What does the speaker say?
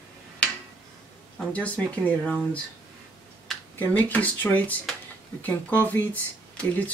I'm just making it round. You can make it straight, you can curve it a little.